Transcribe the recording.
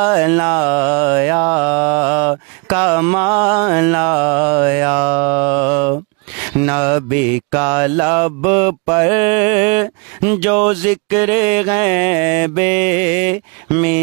आया, कमाल आया। नबी का लब पर जो जिक्र गैबे।